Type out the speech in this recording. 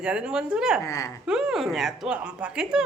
জানেন বন্ধুরা? হ্যাঁ। এত আম পাকে তো।